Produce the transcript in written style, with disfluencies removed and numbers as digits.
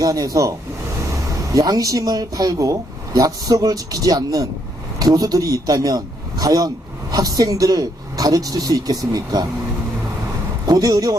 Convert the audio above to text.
기관에서 양심을 팔고 약속을 지키지 않는 교수들이 있다면 과연 학생들을 가르칠 수 있겠습니까? 고대의료원.